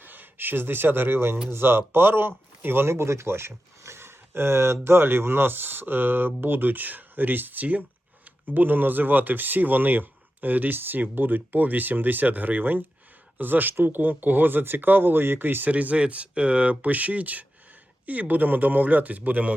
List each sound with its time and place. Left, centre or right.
0.0 s speech: right